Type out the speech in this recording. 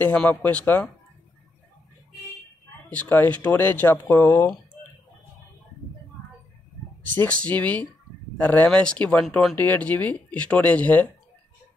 हम आपको इसका स्टोरेज आपको 6 GB RAM है इसकी, 128 GB storage है।